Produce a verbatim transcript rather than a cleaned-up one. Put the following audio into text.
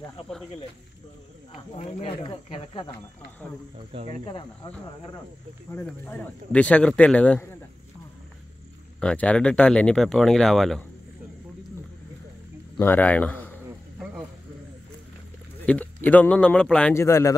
ദിശ കൃത്യല്ലേ ഇത്? ആ ചരടിട്ടാലേ ഇനിയിപ്പോൾ എപ്പോൾ വേണമെങ്കിലും ആവാലോ. നാരായണ. ഇത് ഇതൊന്നും നമ്മൾ പ്ലാൻ ചെയ്തതല്ല.